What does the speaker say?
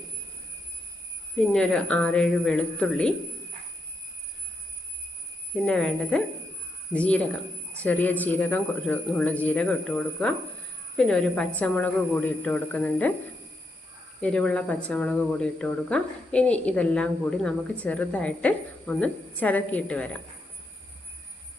പിന്നെ ഒരു 6-7 വെളുത്തുള്ളി. പിന്നെ വേണ്ടത് ജീരകം, ചെറിയ ജീരകം, ഒരു നുള്ളു ജീരകം ഇട്ട് കൊടുക്കുക. പിന്നെ ഒരു പച്ചമുളക് കൂടി ഇട്ട് കൊടുക്കുന്നുണ്ട്. എരിവുള്ള പച്ചമുളക് കൂടി ഇട്ട് കൊടുക്കുക. ഇനി ഇതെല്ലാം കൂടി നമുക്ക് ചെറുതായിട്ട് ഒന്ന് ചതക്കിയിട്ട് വരാം.